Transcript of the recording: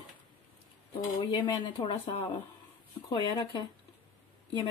तो ये मैंने थोड़ा सा खोया रखा है, ये।